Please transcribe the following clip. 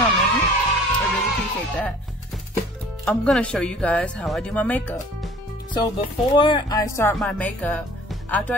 I really appreciate that. I'm gonna show you guys how I do my makeup. So before I start my makeup, after